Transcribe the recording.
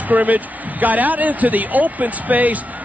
Scrimmage, got out into the open space.